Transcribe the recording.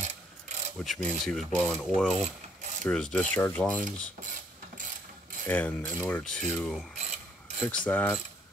which means he was blowing oil through his discharge lines. And in order to fix that,